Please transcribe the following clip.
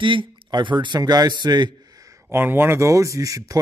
I've heard some guys say on one of those you should put